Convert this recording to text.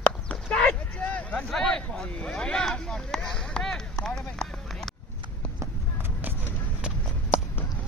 Run.